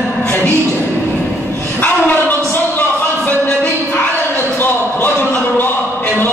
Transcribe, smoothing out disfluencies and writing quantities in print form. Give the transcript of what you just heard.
خديجة. أول من صلى خلف النبي على الإطلاق رجل أم امرأة؟ امرأة.